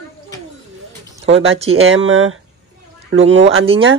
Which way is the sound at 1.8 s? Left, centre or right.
Right.